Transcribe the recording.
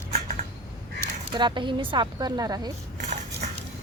तर आता ही मी साफ करणार आहे.